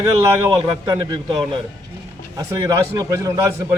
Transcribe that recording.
లాగా వాళ్ళ రక్తాన్ని పీకుతూ ఉన్నారు. అసలు ఈ రాష్ట్రంలో ప్రజలు ఉండాల్సిన పరిస్థితి.